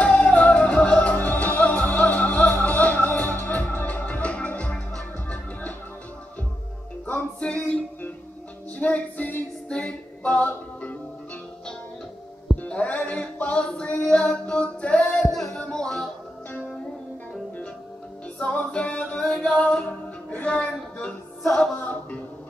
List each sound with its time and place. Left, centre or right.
0.0 s music: centre
7.3 s music: centre
8.7 s a capella: left
12.6 s music: centre
15.3 s music: centre
18.4 s music: centre
19.2 s singing: centre
19.7 s music: centre
21.4 s music: centre
21.7 s a sound: left